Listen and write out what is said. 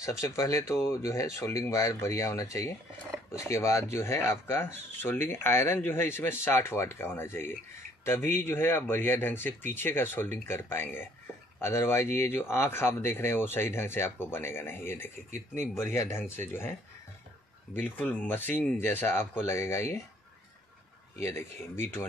सबसे पहले तो जो है सोल्डरिंग वायर बढ़िया होना चाहिए। उसके बाद जो है आपका सोल्डरिंग आयरन जो है इसमें 60 वाट का होना चाहिए, तभी जो है आप बढ़िया ढंग से पीछे का सोल्डरिंग कर पाएंगे। अदरवाइज ये जो आँख आप देख रहे हैं वो सही ढंग से आपको बनेगा नहीं। ये देखिए कितनी बढ़िया ढंग से जो है बिल्कुल मशीन जैसा आपको लगेगा ये। ये देखिए B20।